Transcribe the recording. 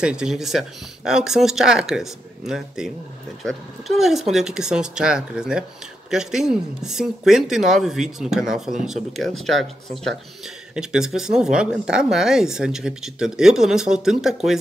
Tem gente que diz assim, ah, o que são os chakras? Né? A gente não vai responder o que são os chakras, né? Porque acho que tem 59 vídeos no canal falando sobre o que é os chakras, o que são os chakras. A gente pensa que vocês não vão aguentar mais a gente repetir tanto. Eu, pelo menos, falo tanta coisa.